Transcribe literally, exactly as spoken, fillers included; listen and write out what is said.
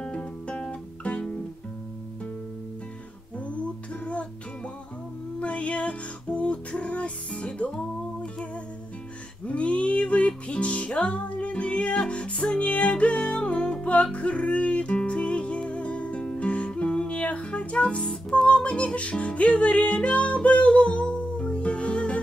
Утро туманное, утро седое, нивы печальные, снегом покрытые. Нехотя вспомнишь и время былое.